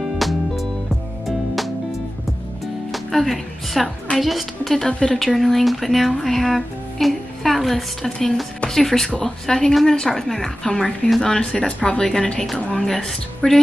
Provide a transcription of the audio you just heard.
Okay, so I just did a bit of journaling, but now I have a fat list of things to do for school. So I think I'm gonna start with my math homework because honestly that's probably gonna take the longest. We're doing